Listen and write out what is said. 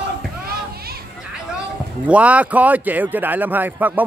Quá khó chịu cho Đại Lâm 2, phát bóng.